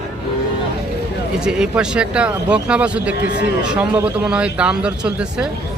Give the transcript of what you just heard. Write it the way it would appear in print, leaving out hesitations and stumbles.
এই যে এই পাশে একটা বকনা বাছুর দেখতেছি, সম্ভবত মনে হয় দাম দর চলতেছে।